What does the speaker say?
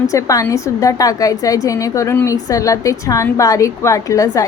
पाणीसुद्धा टाकायचं आहे, जेणेकरून मिक्सरला ते छान बारीक वाटलं जाईल.